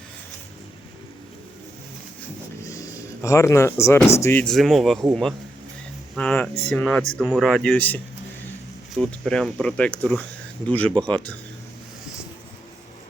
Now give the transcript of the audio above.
Гарна зараз стоїть зимова гума на 17 радіусі. Тут прям протектору дуже багато.